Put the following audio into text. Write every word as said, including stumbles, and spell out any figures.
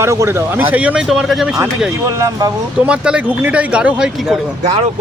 গাঢ় করে দাও। আমি সেই জন্যই তোমার কাছে আমি শুনতে চাই। আমি কি বললাম বাবু? তোমার তাহলে ঘুগনিটাই গাঢ় হয় কি করে? গাঢ়।